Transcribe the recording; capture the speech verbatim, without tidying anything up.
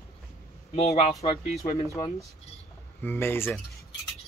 More Ralph Rugby's women's ones. Amazing.